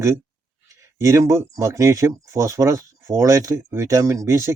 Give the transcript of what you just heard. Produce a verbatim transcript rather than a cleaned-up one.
ഇരുമ്പ്, magnesium, phosphorus, folate, vitamin B six.